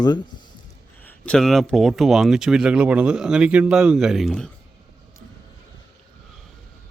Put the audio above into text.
ചിലർ പ്ലോട്ട് വാങ്ങിച്ച് വില്ലകൾ പണിത്, അങ്ങനെയൊക്കെ ഉണ്ടാകും കാര്യങ്ങൾ.